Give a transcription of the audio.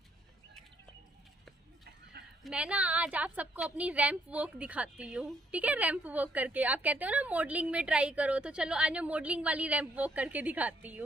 मैं ना आज आप सबको अपनी रैंप वॉक दिखाती हूँ, ठीक है। रैंप वॉक करके आप कहते हो ना मॉडलिंग में ट्राई करो, तो चलो आज मैं मॉडलिंग वाली रैंप वॉक करके दिखाती हूँ।